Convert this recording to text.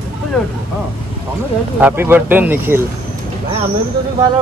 Happy birthday Nikhil.